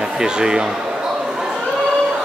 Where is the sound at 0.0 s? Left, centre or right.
Centre.